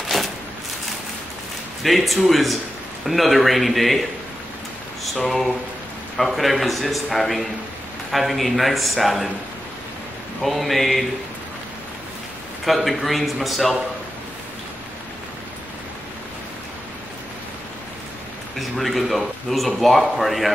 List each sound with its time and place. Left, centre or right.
0.0 s a sound: centre
1.8 s a man's voice: centre
6.1 s a man's voice: centre
10.4 s a man's voice: centre
12.6 s a man's voice: centre
18.6 s a man's voice: centre